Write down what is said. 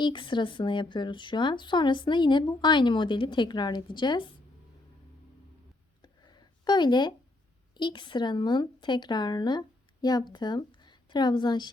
İlk sırasını yapıyoruz şu an. Sonrasında yine bu aynı modeli tekrar edeceğiz. Böyle ilk sıramın tekrarını yaptım. Trabzan.